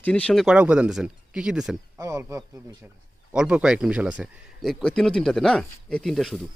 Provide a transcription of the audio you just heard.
চিনির সঙ্গে কয়টা উপাদান দিয়েছেন, কি কি দিয়েছেন? আর অল্প একটু মিশাল আছে। অল্প কয়েকটু মিশাল আছে। এই তিনটাতে না, এই তিনটা শুধু।